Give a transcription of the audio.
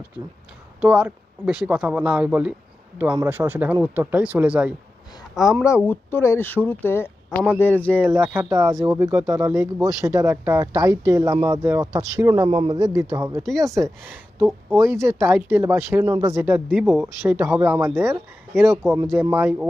কি। তো আর বেশি কথা না বলি, তো আমরা সরাসরি এখন উত্তরটাই চলে যাই। আমরা উত্তরের শুরুতে আমাদের যে লেখাটা, যে অভিজ্ঞতাটা লিখব, সেটার একটা টাইটেল আমাদের, অর্থাৎ শিরোনাম আমাদের দিতে হবে, ঠিক আছে? তো ওই যে টাইটেল বা শিরোনামটা যেটা দিব, সেটা হবে আমাদের এরকম যে মাই।